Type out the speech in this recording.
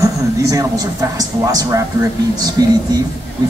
These animals are fast. Velociraptor, it means speedy thief. We